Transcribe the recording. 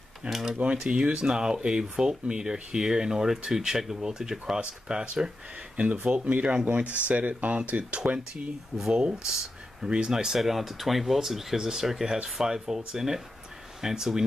And we're going to use now a voltmeter here in order to check the voltage across the capacitor. In the voltmeter, I'm going to set it on to 20 volts. The reason I set it on to 20 volts is because the circuit has 5 volts in it. And so we